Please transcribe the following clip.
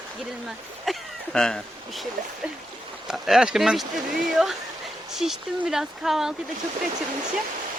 Girilmez. He. Üşürüz. E aşkım ben Bebiş de büyüyor. Şiştim biraz, kahvaltıyı da çok kaçırmışım.